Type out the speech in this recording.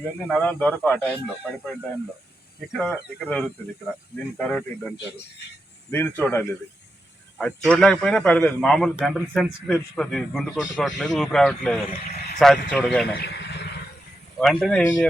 ఇవన్నీ నరాలు దొరకవు ఆ టైంలో, పడిపోయిన టైంలో. ఇక్కడ ఇక్కడ దొరుకుతుంది. ఇక్కడ దీన్ని కరోటిడ్ అంటారు. దీన్ని చూడాలి. ఇది అది చూడలేకపోయినా పర్లేదు, మామూలు జనరల్ సెన్స్కి తెలిసిపోద్ది గుండు కొట్టుకోవట్లేదు, ఊపిరి రావట్లేదు అని. ఛాతి చూడగానే వెంటనే ఏం చేయాలి?